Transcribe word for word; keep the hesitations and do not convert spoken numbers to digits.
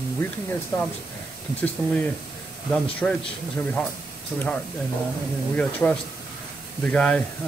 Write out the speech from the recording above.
We can get stops consistently down the stretch. It's gonna be hard. It's gonna be hard, and, uh, I mean, we gotta trust the guy.